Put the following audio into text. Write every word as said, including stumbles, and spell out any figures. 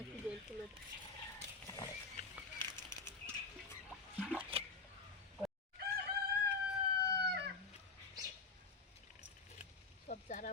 সব চারা।